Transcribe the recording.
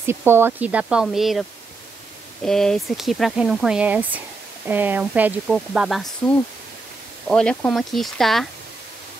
Esse pó aqui da palmeira, esse aqui, para quem não conhece, é um pé de coco babaçu. Olha como aqui está.